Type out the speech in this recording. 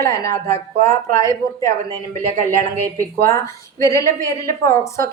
അനാഥാക്കുക, പ്രായപൂർത്തിയാവുന്നതിന് മുമ്പിലെ കല്യാണം കഴിപ്പിക്കുക, ഇവരെല്ലാം പേരിൽ പോക്സോ.